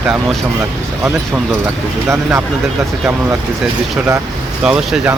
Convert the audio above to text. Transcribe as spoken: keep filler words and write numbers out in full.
মৌসুম লাগতেছে, অনেক সুন্দর লাগতেছে। জানি না আপনাদের কাছে কেমন লাগতেছে এই দৃশ্যটা, তো অবশ্যই জানা।